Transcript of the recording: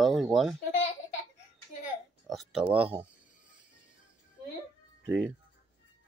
Igual. Hasta abajo. Sí.